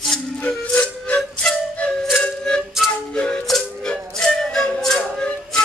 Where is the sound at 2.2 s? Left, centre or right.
Centre.